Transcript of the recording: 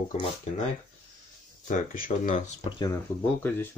Марки Nike. Так, еще одна спортивная футболка здесь.